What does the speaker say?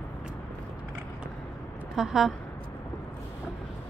Haha.